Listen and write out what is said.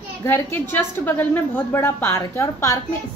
घर के जस्ट बगल में बहुत बड़ा पार्क है और पार्क में।